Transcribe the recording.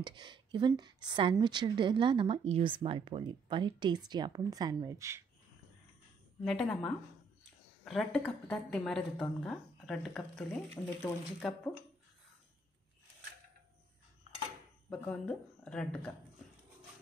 Even sandwich ಎಲ್ಲ ನಮ್ಮ use ಮಲ್ಪೊಲಿ, ಬಾರಿ ಟೇಸ್ಟಿ ಆಪುಂಡು ಸ್ಯಾಂಡ್ವಿಚ್. ನೆಟ ನಮ್ಮ 2 ಕಪ್ದ ತಿಮರದ ತೊನ್ಗ 2 ಕಪ್ ತುಲೆ, ಒಂದೆತ್ತು 1 ಕಪ್ಪು ಬೊಕ ಒಂದು 2 ಕಪ್.